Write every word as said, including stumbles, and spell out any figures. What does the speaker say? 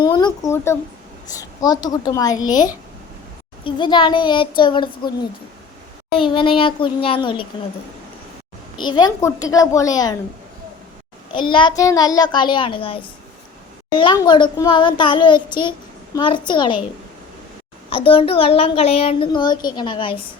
മൂന്ന് കൂട്ടം പോത്തുകുട്ടുമാരില്ലേ, ഇവനാണ് ഏറ്റവും ഇവിടുത്തെ കുഞ്ഞിത്. ഇവനെ ഞാൻ കുഞ്ഞാന്ന് വിളിക്കണത്. ഇവൻ കുട്ടികളെ പോലെയാണ്. എല്ലാത്തിനും നല്ല കളിയാണ് ഗായ്സ്. വെള്ളം കൊടുക്കുമ്പോൾ അവൻ തല വെച്ച് മറിച്ച് കളയും. അതുകൊണ്ട് വെള്ളം കളയാണ്ട് നോക്കിക്കണം ഗായ്സ്.